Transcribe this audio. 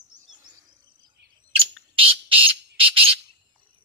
(no speech)